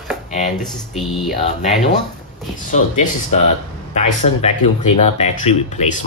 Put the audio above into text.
And this is the manual. So this is the Dyson vacuum cleaner battery replacement.